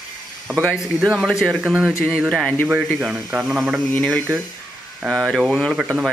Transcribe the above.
അപ്പോൾ ഗൈസ്, ഇത് നമ്മൾ ചേർക്കുന്നതെന്ന് വെച്ച് കഴിഞ്ഞാൽ ഇതൊരു ആൻറ്റിബയോട്ടിക് ആണ്. കാരണം നമ്മുടെ മീനുകൾക്ക് രോഗങ്ങൾ പെട്ടെന്ന്